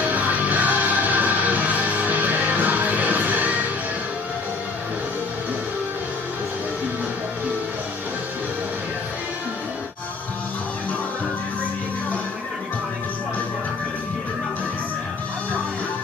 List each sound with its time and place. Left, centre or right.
0.0 s music: right